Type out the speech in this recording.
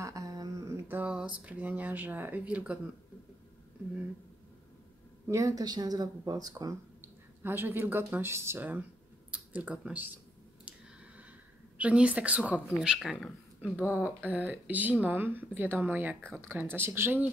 Do sprawiania, że wilgotność, nie wiem, jak to się nazywa po polsku, ale że wilgotność, że nie jest tak sucho w mieszkaniu, bo zimą wiadomo, jak odkręca się grzejnik.